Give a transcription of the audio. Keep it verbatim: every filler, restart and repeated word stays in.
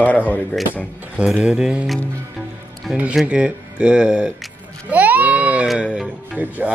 How to hold it, Grayson. Put it in and drink it. Good. Good. Good job.